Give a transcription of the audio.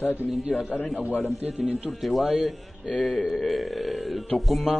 Taatiin hin jira qareen awwaalamteetiin hin turte waa'ee tokkummaa.